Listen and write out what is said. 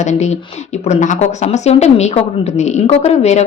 కదండి. ఇప్పుడు నాకు ఒక సమస్య ఉంటే మీకు ఒకటి ఉంటుంది, ఇంకొకరు వేరే.